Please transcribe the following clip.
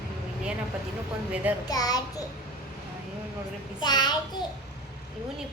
ಏನಪ್ಪ, ದಿನಕ್ಕೊಂದು ವೆದರು. ಇವ್ನು ನೋಡ್ರಿ ಬಿಸಿ. ಇವನಿ.